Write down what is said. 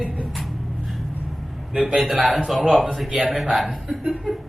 เดินไปตลาดทั้งสองรอบมันสแกนไม่ผ่าน